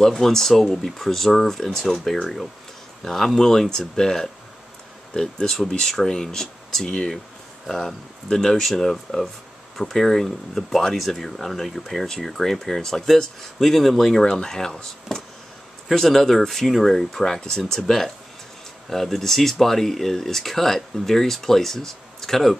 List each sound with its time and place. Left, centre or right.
0.1 s speech: centre
8.3 s speech: centre
14.2 s speech: centre